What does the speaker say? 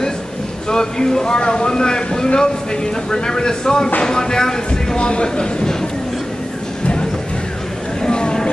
So if you are alumni of Blue Notes and you remember this song, come on down and sing along with us.